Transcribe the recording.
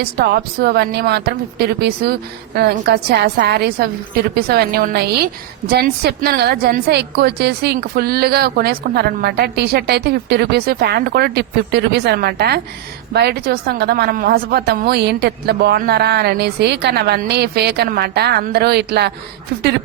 Tops అవన్నీ మాత్రం 50 rupees, ఇంకా శారీస్ 50 రూపీస్ అవన్నీ ఉన్నాయి. జెంట్స్ చెప్తున్నాను కదా, జెంట్స్ ఎక్కువ వచ్చేసి ఇంకా ఫుల్ గా కొనేసుకుంటున్నారు అనమాట. టీ షర్ట్ అయితే 50 రూపీస్, ప్యాంట్ కూడా 50 రూపీస్ అనమాట. బయట చూస్తాం కదా మనం మోసపోతాము, ఏంటి ఇట్లా బాగున్నారా అని అనేసి, కానీ అవన్నీ ఫేక్ అనమాట. అందరూ ఇట్లా 50.